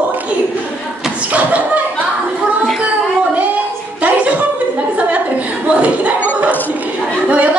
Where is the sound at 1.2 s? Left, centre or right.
Right.